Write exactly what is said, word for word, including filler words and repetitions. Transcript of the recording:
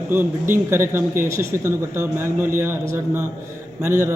Bidding ಕಾರ್ಯಕ್ರಮಕ್ಕೆ ಯಶಸ್ವಿ ತಂದುಕೊಟ್ಟ Magnolia ರೆಸಾರ್ಟ್ನ manager.